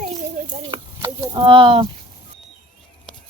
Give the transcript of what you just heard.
ও।